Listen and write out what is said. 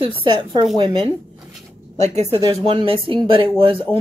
Set for women. Like I said, there's one missing, but it was